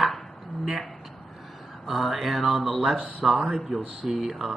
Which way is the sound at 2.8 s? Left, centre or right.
Centre.